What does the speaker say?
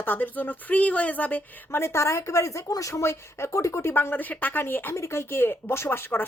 তাদের জন্য ফ্রি হয়ে যাবে। মানে তারা একেবারে যে কোনো সময় কোটি কোটি বাংলাদেশের টাকা নিয়ে আমেরিকায় গিয়ে বসবাস করা।